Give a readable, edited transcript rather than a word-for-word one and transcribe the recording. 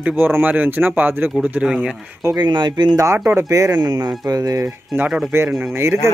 குட்டி போடுற மாதிரி வந்துச்சுன்னா பார்த்துட்டு கொடுத்துருவீங்க. ஓகேங்கண்ணா. இப்போ இந்த ஆட்டோட பேர் என்னங்கண்ணா? இப்போ இது இந்த ஆட்டோட பேர் என்னங்கண்ணா? இருக்கிறது.